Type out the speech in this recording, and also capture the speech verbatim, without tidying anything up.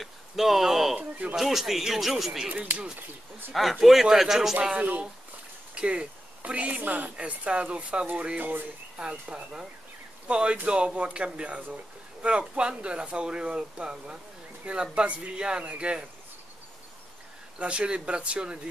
No, Io parlo- Giusti, il Giusti. Il Giusti. Ah. Il poeta Giusti. Romano che prima è stato favorevole al Papa, poi dopo ha cambiato. Però quando era favorevole al Papa, nella Basvigliana, che è la celebrazione di